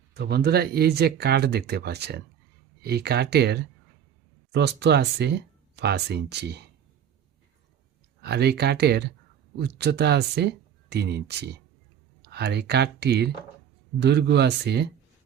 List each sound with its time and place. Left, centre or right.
0.1 s speech: right
8.2 s speech: right